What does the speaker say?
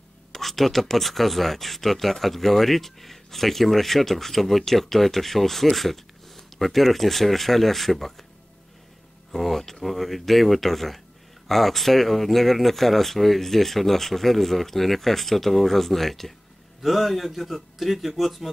Что-то подсказать, что-то отговорить с таким расчетом, чтобы те, кто это все услышит, во-первых, не совершали ошибок. Вот. Да и вы тоже. А, кстати, наверняка, раз вы здесь у нас у Железовых, наверняка что-то вы уже знаете. Да, я где-то третий год смотрю.